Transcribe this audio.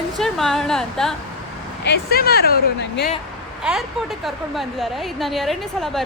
Adventure ಮಾಡೋಣ ಅಂತ SMR ಅವರು ನನಗೆ ಏರ್ಪೋರ್ಟಿಗೆ ಕರ್ಕೊಂಡು ಬಂದಿದ್ದಾರೆ. ಇದು ನಾನು ಎರಡನೇ ಸಲ.